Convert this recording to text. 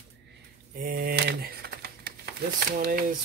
And this one is